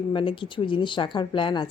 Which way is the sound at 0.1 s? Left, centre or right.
Left.